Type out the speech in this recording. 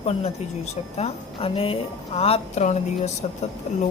પણ નથી જોઈ શકતા. અને આ 3 દિવસ સતત.